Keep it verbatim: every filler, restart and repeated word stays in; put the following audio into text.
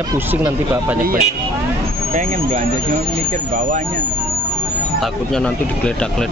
Pusing nanti Pak, banyak-banyak. Iya. Pengen belanja cuma mikir bawanya. Takutnya nanti digeledak-geledak.